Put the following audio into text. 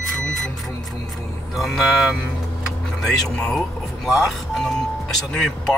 Vroom, vroom, vroom, vroom, vroom. Dan kan deze omhoog of omlaag. En dan, hij staat nu in park.